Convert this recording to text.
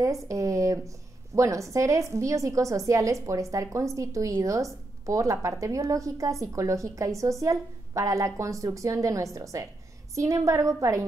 Bueno, seres biopsicosociales por estar constituidos por la parte biológica, psicológica y social para la construcción de nuestro ser. Sin embargo, para